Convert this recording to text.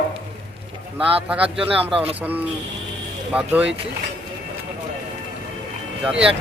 না থাকার জন্য আমরা অনশন বাধ্য হয়েছি। এক।